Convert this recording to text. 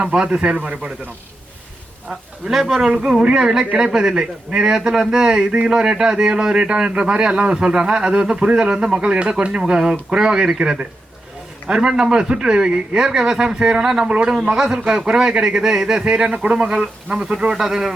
பார்த்து செயல்முறைப்படுத்தணும். விளைபொருளுக்கு உரிய விலை கிடைப்பதில்லை. நிறைய இடத்துல வந்து இது இவ்வளோ ரேட்டா அது இவ்வளோ ரேட்டா என்ற மாதிரி எல்லாம் சொல்கிறாங்க. அது வந்து புரிதல் வந்து மக்கள்கிட்ட கொஞ்சம் குறைவாக இருக்கிறது. அது மாதிரி நம்ம சுற்று இயற்கை விவசாயம் செய்கிறோன்னா நம்மளோட மகசூல் குறைவாக கிடைக்குது. இதை செய்கிறேன்னு குடும்பங்கள் நம்ம சுற்று வட்டார.